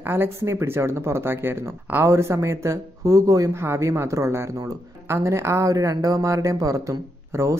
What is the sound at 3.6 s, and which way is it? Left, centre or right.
A woman's voice, right.